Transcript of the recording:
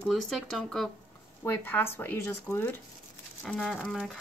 Glue stick, don't go way past what you just glued. And then I'm going to